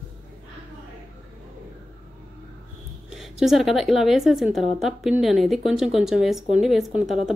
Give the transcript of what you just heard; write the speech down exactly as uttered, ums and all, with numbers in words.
చూసారు కదా, ఇలా వేసేసిన తర్వాత పిండి అనేది కొంచెం కొంచెం వేసుకోండి. వేసుకున్న తర్వాత.